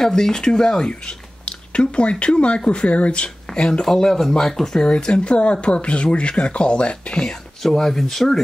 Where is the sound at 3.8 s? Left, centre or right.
Centre.